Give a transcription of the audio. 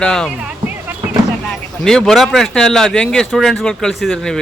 Madam. ಬರ್ತೀನಿ sir, ನಾನೇ ಬರ್ತೀನಿ. ನೀವು ಬರೋ ಪ್ರಶ್ನೆ ಅಲ್ಲ, ಅದು ಹೆಂಗೆ ಸ್ಟೂಡೆಂಟ್ಸ್ಗಳು ಕಳಿಸಿದ್ರಿ ನೀವು?